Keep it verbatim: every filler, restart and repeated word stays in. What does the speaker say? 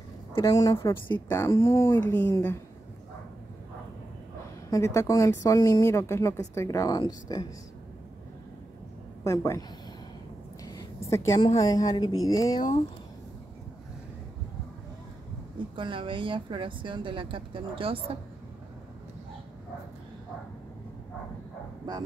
Tiran una florcita muy linda. Ahorita con el sol ni miro qué es lo que estoy grabando ustedes. Pues bueno, hasta aquí vamos a dejar el video. Y con la bella floración de la Captain Joseph. Vamos.